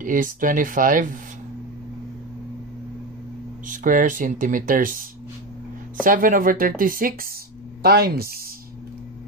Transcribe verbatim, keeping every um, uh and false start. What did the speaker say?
Is twenty-five square centimeters. seven over thirty-six times.